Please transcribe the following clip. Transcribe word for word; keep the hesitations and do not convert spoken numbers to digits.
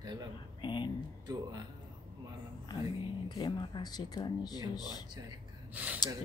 Dalam Amin. Doa malam hari Amin. Terima kasih Tuhan Yesus. Yang Kau ajarkan.